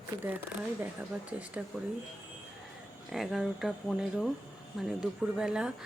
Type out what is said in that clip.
একটু দেখাবার চেষ্টা করি। 11:15, মানে দুপুরবেলা।